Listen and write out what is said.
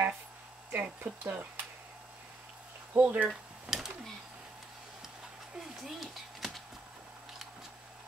I put the holder. Dang it.